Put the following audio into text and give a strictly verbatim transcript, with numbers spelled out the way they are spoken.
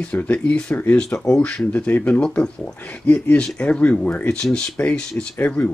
The ether is the ocean that they've been looking for. It is everywhere. It's in space. It's everywhere.